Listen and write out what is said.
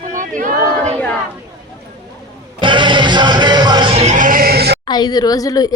5 రోజులు.